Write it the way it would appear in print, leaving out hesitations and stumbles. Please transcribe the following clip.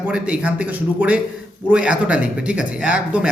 পরে এখান থেকে শুরু করে পুরো এতটা লিখবে, ঠিক আছে, একদম।